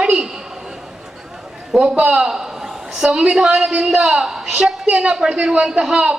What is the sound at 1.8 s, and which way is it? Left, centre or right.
Speech, right.